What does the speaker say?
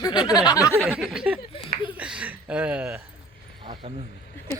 आता मी.